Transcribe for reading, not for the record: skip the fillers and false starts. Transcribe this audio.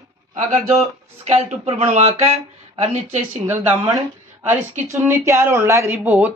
अगर जो स्कर्ट ऊपर बनवा के और नीचे सिंगल दामन, और इसकी चुन्नी तैयार होने लग रही, बहुत।